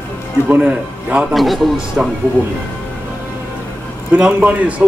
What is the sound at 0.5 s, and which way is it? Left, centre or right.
Speech, right.